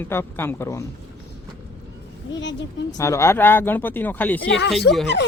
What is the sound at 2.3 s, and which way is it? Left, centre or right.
Speech, left.